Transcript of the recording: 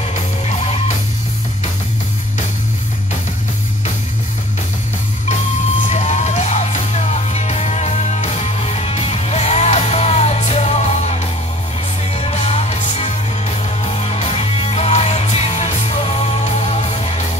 Shadows are knocking at my door. Said I'm intruding by a deepest floor.